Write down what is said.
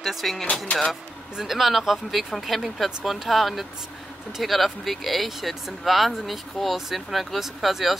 Deswegen hier nicht hin darf. Wir sind immer noch auf dem Weg vom Campingplatz runter und jetzt sind hier gerade auf dem Weg Elche. Die sind wahnsinnig groß, sehen von der Größe quasi aus.